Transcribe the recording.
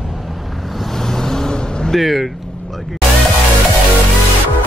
Dude.